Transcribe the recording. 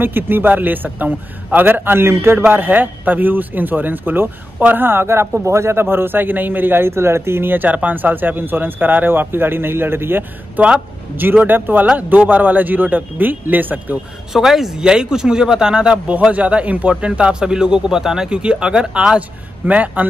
कितनी बार ले सकता हूँ। अगर अनलिमिटेड बार है तभी उस इंश्योरेंस को लो। और हाँ, अगर आपको बहुत ज़्यादा भरोसा है कि नहीं मेरी गाड़ी तो लड़ती ही नहीं है, 4-5 साल से आप इंश्योरेंस करा रहे हो, आपकी गाड़ी नहीं लड़ रही है, तो आप जीरो डेप्थ वाला 2 बार वाला जीरो डेप्थ भी ले सकते हो। सो गाइज यही कुछ मुझे बताना था, बहुत ज़्यादा इंपॉर्टेंट था आप सभी लोगों को बताना, क्योंकि अगर आज मैं